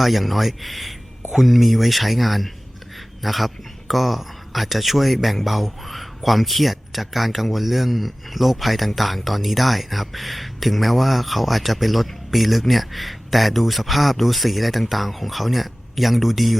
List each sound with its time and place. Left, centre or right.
0.0 s speech: centre